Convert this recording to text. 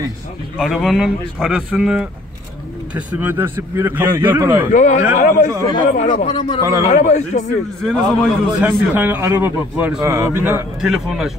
Arabanın parasını teslim edersek bir yere kaptırır mı? Yok, araba istiyorum, araba. Araba istiyorum. Sen bir tane araba bak var. Bir tane telefon aç.